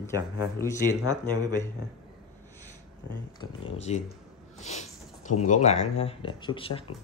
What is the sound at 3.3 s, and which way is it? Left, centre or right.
Speech, centre.